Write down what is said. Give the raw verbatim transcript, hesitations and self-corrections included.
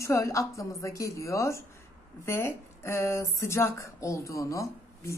Çöl aklımıza geliyor ve e, sıcak olduğunu biliyoruz.